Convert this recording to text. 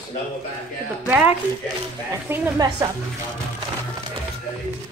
To the back and clean the mess up.